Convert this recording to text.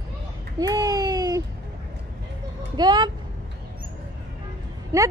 Yay! Go up! Not.